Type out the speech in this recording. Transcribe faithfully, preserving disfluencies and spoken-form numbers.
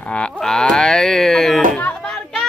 Ay.